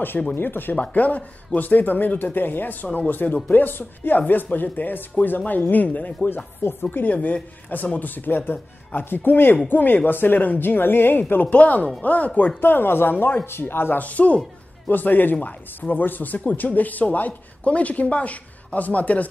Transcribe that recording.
Achei bonito, achei bacana. Gostei também do TTRS, só não gostei do preço. E a Vespa GTS, coisa mais linda, né? Coisa fofa. Eu queria ver essa motocicleta aqui comigo, acelerandinho ali, hein? Pelo plano, cortando asa norte, asa sul. Gostaria demais. Por favor, se você curtiu, deixe seu like, comente aqui embaixo as matérias.